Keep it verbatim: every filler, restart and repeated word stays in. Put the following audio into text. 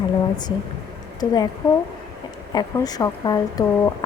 ভালো আছি। তো দেখো, এখন সকাল, তো।